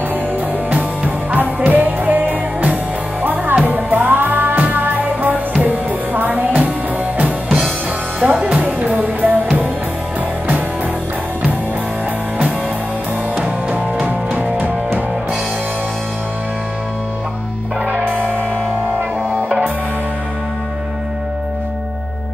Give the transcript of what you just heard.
I'm thinking on having 5 or 6 kids, honey. Don't you think it will be lovely?